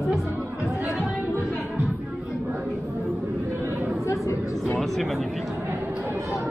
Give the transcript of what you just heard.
Ils sont assez magnifiques.